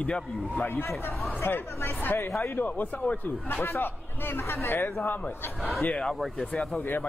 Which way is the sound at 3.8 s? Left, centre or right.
Left.